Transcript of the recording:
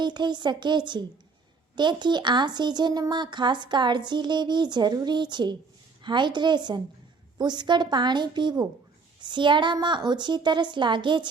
થઈ શકે છે. તેથી આ સિઝનમાં ખાસ કાળજી લેવી જરૂરી છે. હાઇડ્રેશન: પુષ્કળ પાણી પીવો. શિયાળામાં ઓછી તરસ લાગે છે.